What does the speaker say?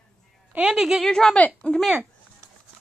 Andy, get your trumpet and come here.